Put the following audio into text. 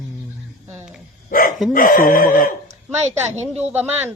เห็นอยู่สูงบ่ครับ ไม่จ้ะเห็นอยู่ประมาณ